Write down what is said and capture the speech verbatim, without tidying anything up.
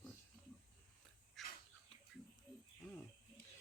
হুম।